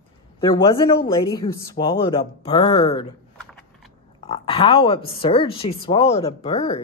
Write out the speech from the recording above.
There was an old lady who swallowed a bird. How absurd, she swallowed a bird.